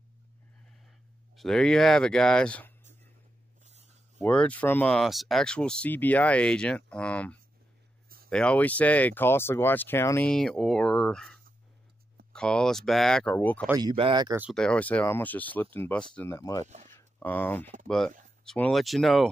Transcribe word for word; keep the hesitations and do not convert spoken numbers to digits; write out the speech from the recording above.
So there you have it, guys. Words from a actual C B I agent. Um, they always say, call Saguache County or call us back, or we'll call you back. That's what they always say. I almost just slipped and busted in that mud. Um, but just wanna let you know,